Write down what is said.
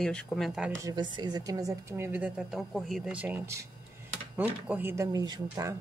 Os comentários de vocês aqui, mas é porque minha vida tá tão corrida, gente. Muito corrida mesmo, tá?